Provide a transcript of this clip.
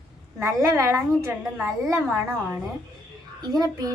നല്ല വിളഞ്ഞിട്ടുണ്ട്, നല്ല മണമാണ്. ഇതിനെ.